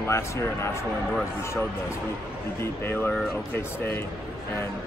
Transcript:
Last year at National Indoors, we showed this. We beat Baylor, OK State, and